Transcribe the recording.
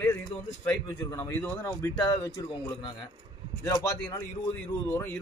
இது வந்து ஸ்ட்ரைப் வச்சிருக்கோம் நம்ம. இது வந்து நம்ம பிட்டாக வச்சிருக்கோம் உங்களுக்கு நாங்கள். இதில் பார்த்தீங்கன்னா 20 20 வரும்.